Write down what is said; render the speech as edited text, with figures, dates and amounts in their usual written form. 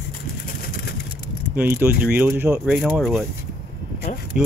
You gonna eat those Doritos right now or what? Huh? You